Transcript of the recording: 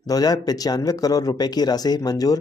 2095 करोड़ रुपए की राशि मंजूर।